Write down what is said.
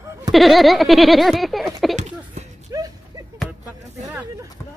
Palpak ang tira.